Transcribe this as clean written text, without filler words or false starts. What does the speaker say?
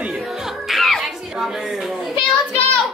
Okay, let's go.